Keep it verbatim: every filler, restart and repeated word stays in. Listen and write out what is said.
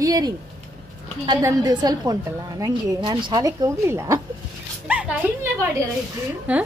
Earring ಅದು ನಂದು ಸ್ವಲ್ಪ ಉಂಟಲ್ಲ, ನಂಗೆ ನಾನು ಶಾಲೆಗೆ ಹೋಗ್ಲಿಲ್ಲ.